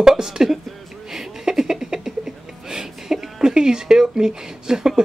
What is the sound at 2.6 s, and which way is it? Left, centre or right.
Speech, centre.